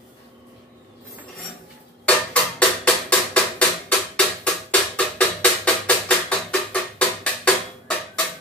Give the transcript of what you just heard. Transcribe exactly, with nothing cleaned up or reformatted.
(no speech)